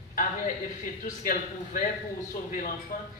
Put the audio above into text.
Avait fait tout ce qu'elle pouvait pour sauver l'enfant.